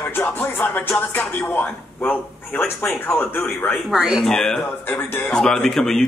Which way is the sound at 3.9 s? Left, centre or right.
Centre.